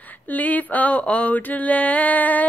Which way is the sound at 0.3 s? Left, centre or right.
Left.